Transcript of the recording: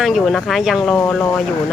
อยู่นะคะ ยังรออยู่นะ